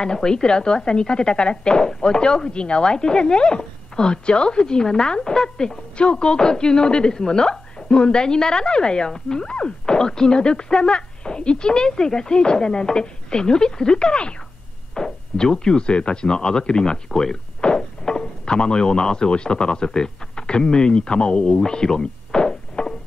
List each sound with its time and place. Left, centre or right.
0.0 s a woman's voice: centre